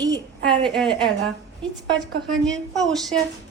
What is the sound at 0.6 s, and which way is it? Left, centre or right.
A child's voice, centre.